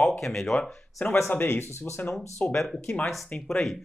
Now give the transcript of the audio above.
Qual que é melhor? Você não vai saber isso se você não souber o que mais tem por aí.